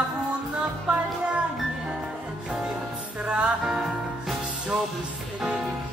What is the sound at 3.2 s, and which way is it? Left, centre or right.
Music, right.